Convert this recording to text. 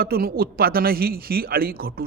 उत्पादनही ही अळी घटू.